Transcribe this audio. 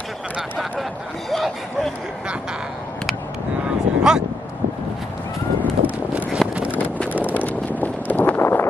Hut.